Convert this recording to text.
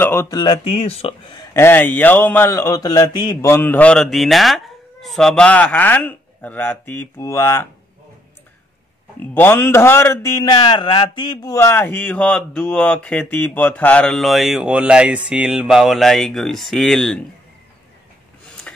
উতলাতি, ইয়াউমাল উতলাতি বন্ধৰ দিনা, সবাহান ৰাতিপুৱা, বন্ধৰ দিনা ৰাতিপুৱা সিহঁত দুয়ো খেতি পথাৰলৈ ওলাইছিল বা ওলাই গৈছিল।